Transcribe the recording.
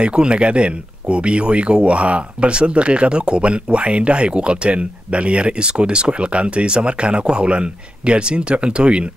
Ay ku nagaadeen goobihii hoyga u ahaa, balse daqiiqado kooban waxay indhahaygu qabteen dhalinyaro iskood isku xilqaantay, islamarkaana ku howlan gaadhsiinta cuntooyin.